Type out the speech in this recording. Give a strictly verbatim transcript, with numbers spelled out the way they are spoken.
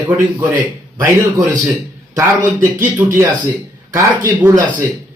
Recording করে viral করেছে, তার মধ্যে কি ত্রুটি আছে, কার কি ভুল আছে।